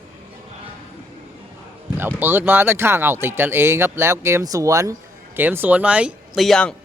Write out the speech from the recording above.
แล้วเปิดมาด้านข้างเอาติดกันเองครับ แล้วเกมสวนไหมเตียง